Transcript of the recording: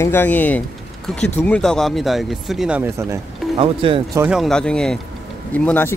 굉장히 극히 드물다고 합니다, 여기 수리남에서는. 아무튼 저 형 나중에 입문하시.